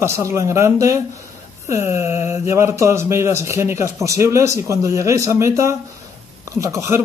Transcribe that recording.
Pasarlo en grande, llevar todas las medidas higiénicas posibles y cuando lleguéis a meta, recoger.